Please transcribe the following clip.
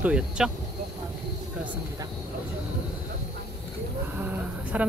도였죠? 그렇습니다. 아, 사람.